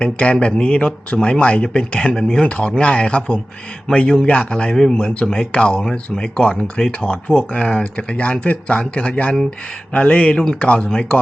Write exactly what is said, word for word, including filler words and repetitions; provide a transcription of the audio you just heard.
เป็นแกนแบบนี้รถสมัยใหม่จะเป็นแกนแบบนี้มันถอดง่ายครับผมไม่ยุ่งยากอะไรไม่เหมือนสมัยเก่านะสมัยก่อนเคยถอดพวกจักรยานเฟสสารจักรยานลาเล่รุ่นเก่าสมัยก่อน